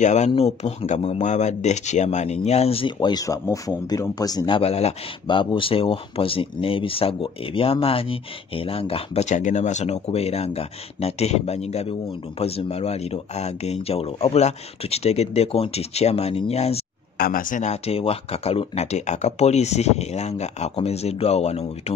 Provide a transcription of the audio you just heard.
Aba NUP nga mwe mwabadde Chairman Nyanzi, Waiswa Mufumbiro mpozi n'abalala babuuseewo mpozi n'ebisago eby'amaanyi, era nga bakyagenda maaso n'okubeera nga nate banyiga biwundu mpozi mu malwaliro ag'enjawulo. Wabula tukitegeddeko nti Chairman Nyanzi amaze n'ateebwa kakalu nate aka poliisi era nga akomezeddwawo wano mu bitundu.